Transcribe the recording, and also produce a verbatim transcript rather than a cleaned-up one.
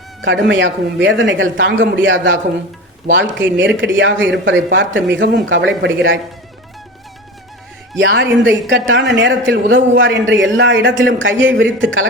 கடுமையாகவும் வேதனைகள் தாங்க முடியாததாகவும் வாழ்க்கை நெருக்கடியாக இருப்பதை பார்த்து மிகவும் கவலைப்படுகிறாய். யார் இந்த இக்கட்டான நேரத்தில் உதவுவார் என்று எல்லா இடத்திலும் கையை விரித்து கல.